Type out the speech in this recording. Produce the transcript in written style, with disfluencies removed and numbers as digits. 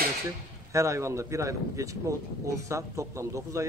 Süresi her hayvanda bir aylık bir gecikme olsa toplam 9 ay.